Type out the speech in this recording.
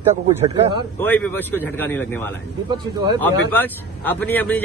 को कोई झटका? कोई विपक्ष को झटका नहीं लगने वाला है। विपक्ष जो है और विपक्ष अपनी अपनी।